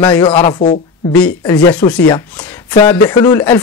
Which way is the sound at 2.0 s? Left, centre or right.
Centre.